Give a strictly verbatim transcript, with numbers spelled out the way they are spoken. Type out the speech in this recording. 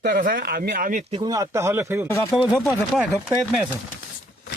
तर कसं आहे, आम्ही आम्ही तिकडून आत्ता हलो फिरून जातो, झोपायचं पाय झोपता येत नाही असं.